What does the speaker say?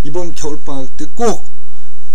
이번 겨울방학 때 꼭.